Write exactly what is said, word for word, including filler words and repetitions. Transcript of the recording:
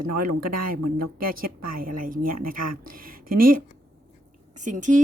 น้อยลงก็ได้เหมือนเราแก้เคล็ดไปอะไรอย่างเงี้ยนะคะ ทีนี้ สิ่งที่